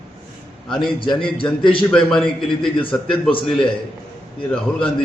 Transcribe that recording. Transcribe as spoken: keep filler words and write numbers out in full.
आणि ज्यांनी जनतेशी बेईमानी केली, ते जे सत्तेत बसलेले आहे ते राहुल गांधी.